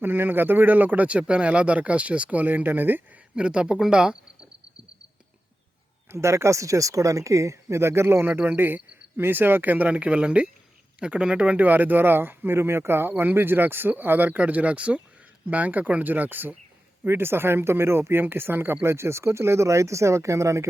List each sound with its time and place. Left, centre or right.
0.0 s speech: right
3.3 s speech: centre
6.1 s speech: right